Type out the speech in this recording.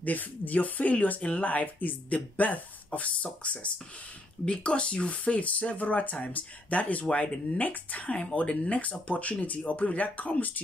Your failures in life is the birth of success. Because you failed several times, that is why the next time or the next opportunity or privilege that comes to